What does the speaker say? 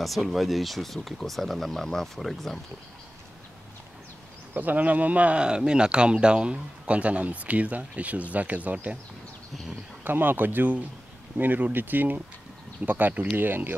Solve aje issues ukikosana na mama, for example? Kosana na mama, mi na calm down kwanza, namsikiza issues zake zote. Kama ako juu, mi nirudi chini mpaka atulie ndio.